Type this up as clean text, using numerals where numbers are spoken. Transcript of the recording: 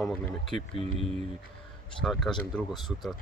Pomognem ekipi i šta da kažem drugo, sutra.